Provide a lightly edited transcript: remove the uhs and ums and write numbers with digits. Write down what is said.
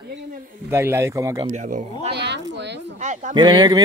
Da Gladys cómo ha cambiado. Qué asco eso. Mire, mire, mire.